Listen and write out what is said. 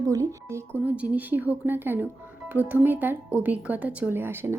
বলি, যে কোনো জিনিসই হোক না কেন প্রথমেই তার অভিজ্ঞতা চলে আসে না।